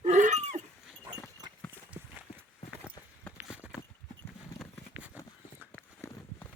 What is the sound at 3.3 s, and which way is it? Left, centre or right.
Clip-clop, right.